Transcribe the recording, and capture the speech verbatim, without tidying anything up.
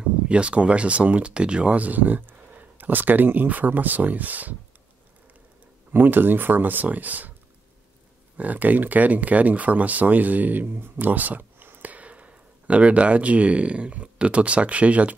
E as conversas são muito tediosas, né? Elas querem informações. Muitas informações. É, querem, querem, querem informações e... Nossa. Na verdade, eu tô de saco cheio já de